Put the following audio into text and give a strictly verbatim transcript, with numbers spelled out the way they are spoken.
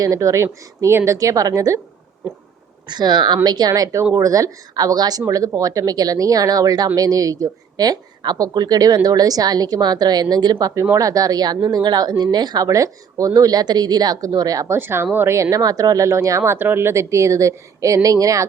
എന്നിട്ട് പറയും, നീ എന്തൊക്കെയാണ് പറഞ്ഞത്? അമ്മയ്ക്കാണ് ഏറ്റവും കൂടുതൽ അവകാശമുള്ളത്, പോറ്റമ്മയ്ക്കല്ല, നീയാണ് അവളുടെ അമ്മയെന്ന് ചോദിക്കും. ഏ ആ പൊക്കിൾക്കൊടി ബന്ധമുള്ളത് ശാലിനിക്ക് മാത്രമേ, എന്നെങ്കിലും പപ്പിമോൾ അതറിയാം, അന്ന് നിങ്ങൾ നിന്നെ അവൾ ഒന്നുമില്ലാത്ത രീതിയിലാക്കുമെന്ന് പറയും. അപ്പോൾ ശ്യാമ പറയും, എന്നെ മാത്രമല്ലല്ലോ, ഞാൻ മാത്രമല്ലല്ലോ തെറ്റ് ചെയ്തത്, എന്നെ ഇങ്ങനെ.